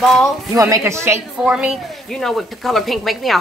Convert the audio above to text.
Balls. You want to make a shape for me? You know, with the color pink, make me a